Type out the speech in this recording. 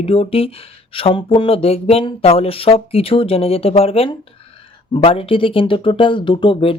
ভিডিওটি সম্পূর্ণ দেখবেন, তাহলে সব কিছু জেনে যেতে পারবেন। বাড়িটিতে কিন্তু টোটাল দুটো বেড।